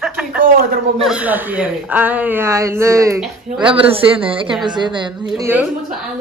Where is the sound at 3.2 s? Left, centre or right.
Centre.